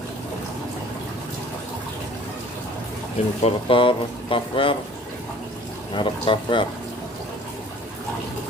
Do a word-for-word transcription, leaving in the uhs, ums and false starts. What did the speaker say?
Inverter Taffware, merek Taffware.